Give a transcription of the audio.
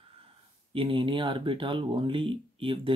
In any orbital only if there